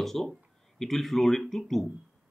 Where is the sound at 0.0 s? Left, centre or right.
Centre.